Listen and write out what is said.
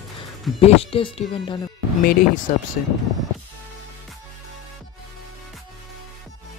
Bestest event आने मेरे हिसाब से।